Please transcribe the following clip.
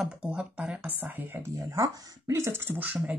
طبقوها بالطريقة الصحيحة ديالها. ملي تتكتبوا الشمعة.